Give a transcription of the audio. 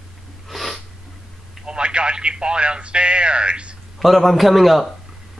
Oh my gosh, you keep falling down the stairs. Hold up, I'm coming up.